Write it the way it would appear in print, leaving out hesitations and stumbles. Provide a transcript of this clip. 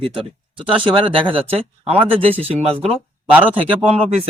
ভিতরে। তো চাষি ভাইরা, দেখা যাচ্ছে আমাদের দেশি শিং মাছগুলো 12 থেকে 15 পিস।